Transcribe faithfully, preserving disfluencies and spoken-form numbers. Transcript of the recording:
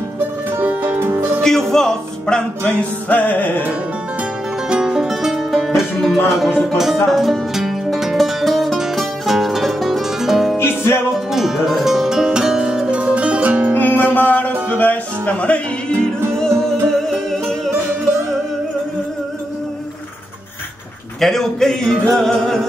Que o vosso pranto encerra as mágoas do passado. Isso é loucura, amar-te desta maneira. Quer eu queira.